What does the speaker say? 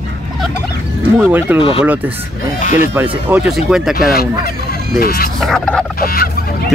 Muy bonitos los guajolotes. ¿Qué les parece? 8.50 cada uno de estos.